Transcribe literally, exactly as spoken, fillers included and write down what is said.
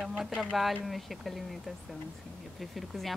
Dá um trabalho mexer com alimentação, assim. Eu prefiro cozinhar.